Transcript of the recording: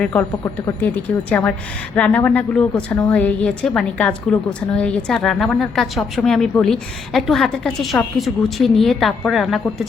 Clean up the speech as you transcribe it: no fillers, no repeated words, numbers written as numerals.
গল্প করতে করতে এদিকে হচ্ছে আমার রান্নাবান্নাগুলো গোছানো হয়ে গিয়েছে, মানে কাজগুলো গোছানো হয়ে গেছে। আর রান্নাবান্নার কাজ সবসময় আমি বলি একটু হাতের কাছে সব কিছু গুছিয়ে নিয়ে তারপর রান্না করতে।